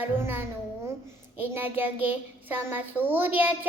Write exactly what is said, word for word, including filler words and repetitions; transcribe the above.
ಅರುಣನು ಇನಜಗೆ ಸಮಸೂರ್ಯ.